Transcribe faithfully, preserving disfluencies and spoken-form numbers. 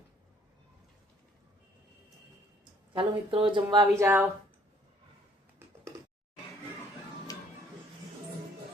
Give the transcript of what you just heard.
ચાલો મિત્રો, જમવા આવી જાઓ.